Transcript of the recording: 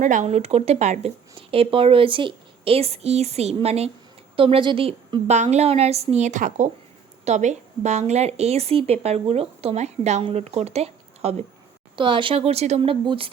Download করতে পারবে। এরপর রয়েছে এসইসি, মানে তোমরা যদি বাংলা অনার্স নিয়ে থাকো তবে বাংলার এসি পেপারগুলো তোমায় ডাউনলোড করতে হবে। তো আশা করছি তোমরা বুঝতে।